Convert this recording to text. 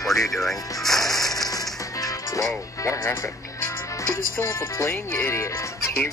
What are you doing? Whoa, what happened? You just fell off a plane, you idiot. Team.